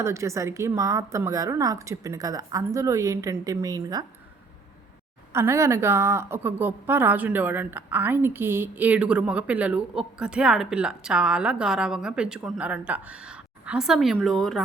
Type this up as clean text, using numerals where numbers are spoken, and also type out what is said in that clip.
వచ్చేసరికి మా అత్తమ్మ గారు నాకు చెప్పిన కథ. అందులో ఏంటంటే మెయిన్గా అనగనగా ఒక గొప్ప రాజు ఉండేవాడంట. ఆయనకి 7 మగపిల్లలు, ఒక్కతే ఆడపిల్ల. చాలా గారాబంగా పెంచుకుంటున్నారంట. ఆ సమయంలో.